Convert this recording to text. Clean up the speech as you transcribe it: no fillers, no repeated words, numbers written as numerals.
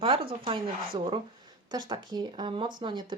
Bardzo fajny wzór, też taki mocno nietypowy.